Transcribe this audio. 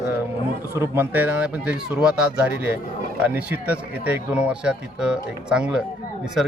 मूर्त स्वरूप म्हणता येणार नाही, पण त्याची सुरुवात आज झालेली आहे आणि निश्चितच येत्या 1-2 वर्षात इथं एक चांगलं निसर्ग.